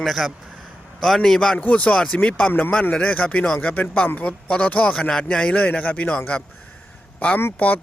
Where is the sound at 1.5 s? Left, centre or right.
Left.